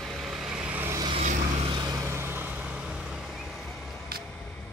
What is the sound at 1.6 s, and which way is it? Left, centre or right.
Vehicle, right.